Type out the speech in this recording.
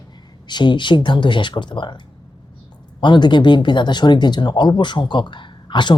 সেই সিদ্ধান্ত শেষ করতে পারে না। অন্যদিকে বিএনপি তাদের শরিকদের জন্য অল্প সংখ্যক আসন।